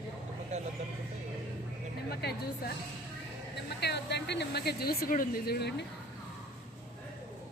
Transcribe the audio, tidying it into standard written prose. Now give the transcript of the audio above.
నిమ్మకాయలు వద్దనుకుంటే. నిమ్మకాయ జ్యూసా? నిమ్మకాయ వద్దంటే నిమ్మకాయ జ్యూస్ కూడా ఉంది చూడండి.